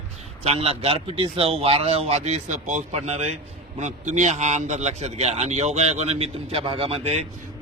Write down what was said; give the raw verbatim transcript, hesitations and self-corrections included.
चांगला गारपिटीसह, वारा वादळीसह पाऊस पडणार आहे. म्हणून तुम्ही हा अंदाज लक्षात घ्या. आणि योगायोगाने मी तुमच्या भागामध्ये.